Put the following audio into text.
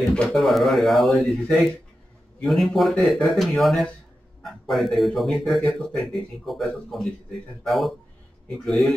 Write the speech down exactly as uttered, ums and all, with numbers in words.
Impuesto al valor agregado del dieciséis, y un importe de trece millones cuarenta y ocho mil trescientos treinta y cinco pesos con dieciséis centavos, incluido el